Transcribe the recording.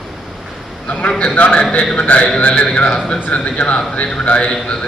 നമ്മൾക്ക് എന്താണ് എൻറ്റൈറ്റിൽമെന്റ് ആയിരിക്കുന്നത്, അല്ലെങ്കിൽ നിങ്ങളുടെ ഹസ്ബൻഡ്സിന് എന്തൊക്കെയാണ് എൻറ്റൈറ്റിൽമെന്റ് ആയിരിക്കുന്നത്?